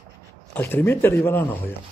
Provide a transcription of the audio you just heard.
Altrimenti arriva la noia.